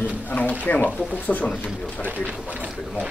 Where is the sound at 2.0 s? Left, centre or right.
Right.